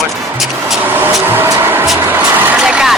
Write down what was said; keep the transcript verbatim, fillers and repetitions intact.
บรรยากาศ